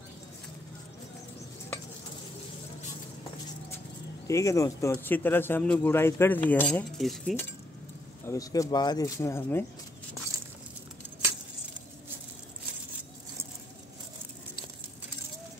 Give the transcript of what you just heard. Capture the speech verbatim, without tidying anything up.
ठीक है दोस्तों, अच्छी तरह से हमने गुड़ाई कर दिया है इसकी। अब इसके बाद इसमें हमें।